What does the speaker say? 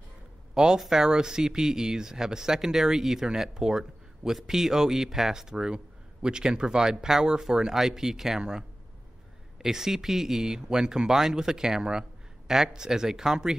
All Pharos CPEs have a secondary Ethernet port with PoE pass-through, which can provide power for an IP camera. A CPE, when combined with a camera, acts as a comprehensive